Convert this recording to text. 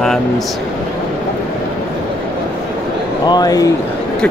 And I could